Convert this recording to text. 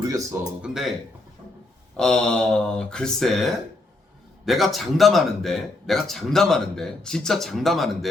모르겠어. 근데 글쎄, 내가 장담하는데, 진짜 장담하는데.